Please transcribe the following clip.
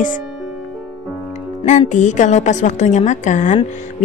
Nanti kalau pas waktunya makan,